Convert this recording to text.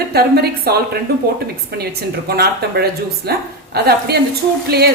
Turmeric salt ரெண்டும் போட்டு mix பண்ணி வச்சுட்டு இருக்கோம் நார்த்தம்பழ ஜூஸில். அது அப்படியே அந்த சூட்லேயே.